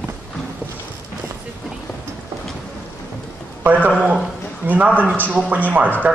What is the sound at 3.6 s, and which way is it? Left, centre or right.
A man's voice, right.